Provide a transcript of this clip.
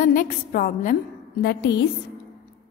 The next problem, that is